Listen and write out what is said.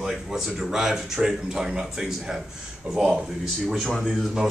Like, what's a derived trait? I'm talking about things that have evolved. If you see which one of these is most